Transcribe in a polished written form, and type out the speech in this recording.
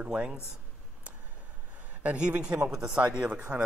Wings. And he even came up with this idea of a kind